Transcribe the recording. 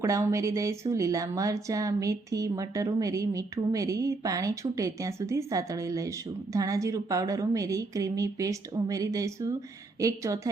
ટુકડા ઉમેરી દઈશું. લીલા મરચાં, મેથી, મટર ઉમેરી, મીઠું ઉમેરી પાણી છૂટે ત્યાં સુધી સાતળી લઈશું. ધાણા જીરું પાવડર ઉમેરી ક્રીમી પેસ્ટ ઉમેરી દઈશું. 1/4.